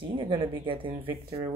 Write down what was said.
You're going to be getting victory.